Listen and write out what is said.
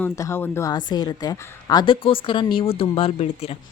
ಅಂತಹ ಒಂದು ಆಸೆ ಇರುತ್ತೆ. ಅದಕ್ಕೋಸ್ಕರ ನೀವು ದುಂಬಾಲು ಬೀಳ್ತೀರ.